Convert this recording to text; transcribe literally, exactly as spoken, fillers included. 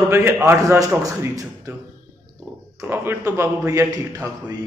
रुपए के आठ हजार स्टॉक्स खरीद सकते हो, तो प्रॉफिट तो बाबू भैया ठीक ठाक हो ही।